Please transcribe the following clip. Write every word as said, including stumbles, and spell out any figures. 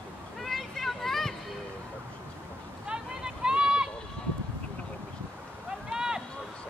Too easy on that! Go with it, Kate! Well done!